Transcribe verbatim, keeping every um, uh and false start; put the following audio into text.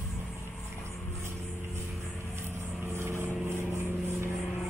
(no speech)